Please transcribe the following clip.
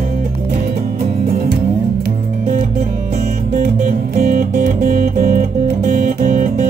(no speech)